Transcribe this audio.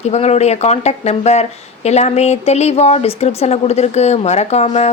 இவங்களுடைய contact number எல்லாமே தெளிவாக டிஸ்கிரிப்ஷனில் கொடுத்துருக்கு. மறக்காமல்.